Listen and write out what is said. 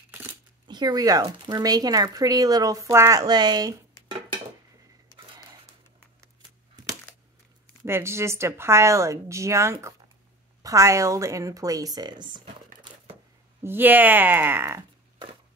Here we go. We're making our pretty little flat lay. That's just a pile of junk piled in places. Yeah.